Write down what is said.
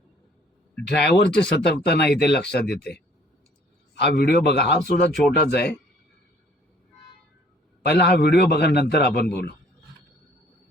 ड्रायव्हरची सतर्कता नाही ते लक्षात येते. हा व्हिडिओ बघा, हा सुद्धा छोटाच आहे. पहिला हा व्हिडिओ बघा, नंतर आपण बोलू.